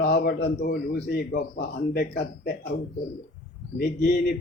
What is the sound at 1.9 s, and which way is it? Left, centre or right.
Speech, left.